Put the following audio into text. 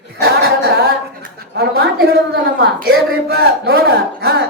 ಯಾಕಂದ್ರ ಅವನ ಮಾತು ಹೇಳುದ ನಮ್ಮ. ಏನ್ರಿಪ್ಪ? ನೋಡ. ಹಾ.